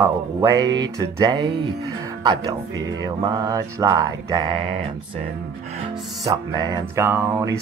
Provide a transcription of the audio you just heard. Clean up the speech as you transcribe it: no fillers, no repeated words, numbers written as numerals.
Away today. I don't feel much like dancing. Some man's gone, he's